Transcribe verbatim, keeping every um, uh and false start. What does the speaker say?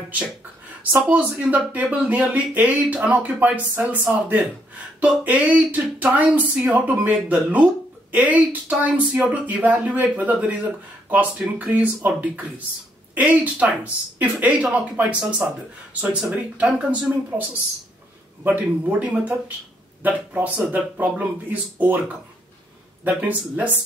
Check. Suppose in the table nearly eight unoccupied cells are there. So eight times you have to make the loop, eight times you have to evaluate whether there is a cost increase or decrease. Eight times, if eight unoccupied cells are there. So it's a very time consuming process. But in MODI method, that process, that problem is overcome. That means less